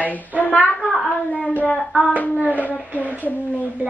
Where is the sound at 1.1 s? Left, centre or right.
Left.